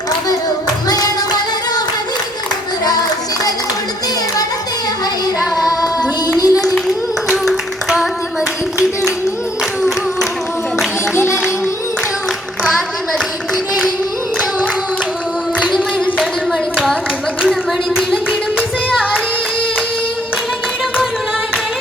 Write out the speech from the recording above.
അവരോ ഉമ്മയാണോ മലരോ ഖദീജ കുബ്ര, ഉശിരത് കൊടുത്തേ വളർത്തിയ ഹൈറ. ദീനിലലിഞ്ഞു ഫാത്തിമ ദീപ്തി തെളിഞ്ഞു. ദീനിലലിഞ്ഞു ഫാത്തിമ ദീപ്തി തെളിഞ്ഞു. തെളിമയിൽ തളിർമണി ഫാത്തിമ ഗുണമണി തിളങ്ങിടും ദിശയാലേ. തിളങ്ങിടും പൊരുളായി.